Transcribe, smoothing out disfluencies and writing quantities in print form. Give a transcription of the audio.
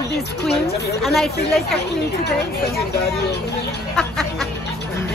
These queens, and I feel like a queen today. So.